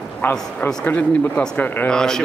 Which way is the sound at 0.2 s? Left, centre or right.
Left.